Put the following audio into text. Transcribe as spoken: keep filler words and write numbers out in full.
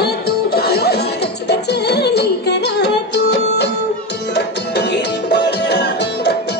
तू, रोज कच कच नहीं करा तू।